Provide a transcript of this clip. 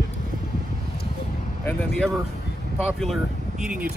And then the ever popular eating